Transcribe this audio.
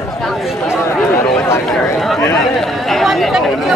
Yeah.